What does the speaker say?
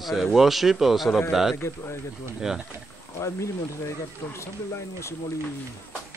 Worship or sort of that? I get one. Yeah. I minim ol disla, i gat ol sampela lain olsem ol i